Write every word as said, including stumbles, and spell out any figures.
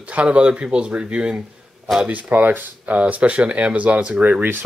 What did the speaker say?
A ton of other people's reviewing uh, these products, uh, especially on Amazon. It's a great resource.